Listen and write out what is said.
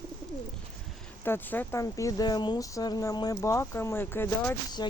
Та це там під мусорними баками кидать.